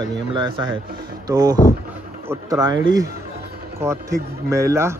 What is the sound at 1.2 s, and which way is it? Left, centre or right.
Speech, centre.